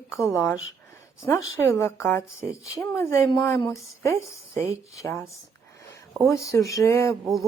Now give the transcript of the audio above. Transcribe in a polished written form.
Колаж з нашої локації, чим ми займаємось весь цей час. Ось уже було.